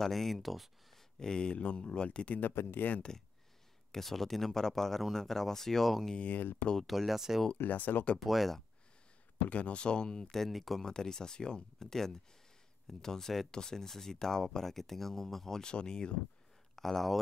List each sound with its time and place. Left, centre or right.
0.0 s speech: centre
1.2 s speech: centre
2.5 s speech: left
3.0 s speech: centre
6.1 s speech: left
6.8 s speech: centre
7.5 s speech: left
8.2 s speech: centre
9.5 s speech: left
10.3 s speech: centre
16.7 s speech: centre